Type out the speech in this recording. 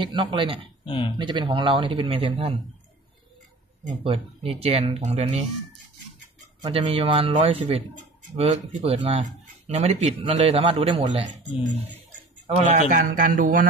เทคนอกอะไรเนี่ย นี่จะเป็นของเราเนี่ยที่เป็น main เซนทรัล นี่เปิดนี่ Jan ของเดือนนี้ มันจะมีประมาณ111 work ที่เปิดมา ยังไม่ได้ปิดมันเลยสามารถดูได้หมดแหละ แล้วเวลาการดูมัน